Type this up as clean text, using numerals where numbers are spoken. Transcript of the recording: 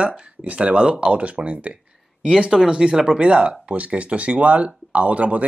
y está elevado a otro exponente. ¿Y esto qué nos dice la propiedad? Pues que esto es igual a otra potencia.